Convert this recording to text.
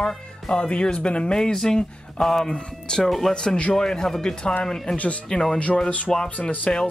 The year's been amazing. So let's enjoy and have a good time and just, you know, enjoy the swaps and the sales.